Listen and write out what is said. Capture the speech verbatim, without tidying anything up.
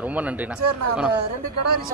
ரொம்ப நன்றிண்ணா. சரிண்ணா, அந்த ரெண்டு கிடாரி.